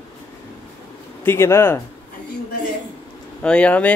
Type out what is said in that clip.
ठीक है ना? हाँ, यहाँ में।